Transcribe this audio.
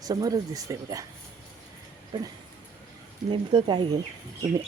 समोरच दिसते बघा, पण नेमकं काय आहे तुम्ही.